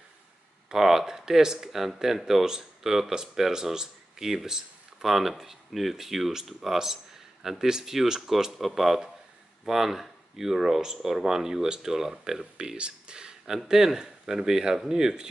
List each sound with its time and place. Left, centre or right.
0.7 s speech: centre
12.5 s speech: right
13.5 s speech: centre